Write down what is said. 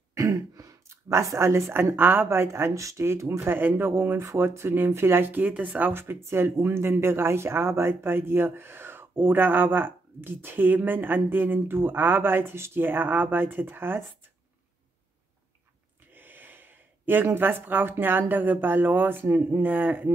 Was alles an Arbeit ansteht, um Veränderungen vorzunehmen. Vielleicht geht es auch speziell um den Bereich Arbeit bei dir oder aber die Themen, an denen du arbeitest, dir erarbeitet hast. Irgendwas braucht eine andere Balance, eine